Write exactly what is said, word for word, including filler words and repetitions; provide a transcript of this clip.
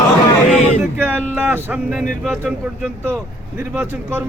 আমাদেরকে আল্লাহ সামনে নির্বাচন পর্যন্ত নির্বাচন কর্ম।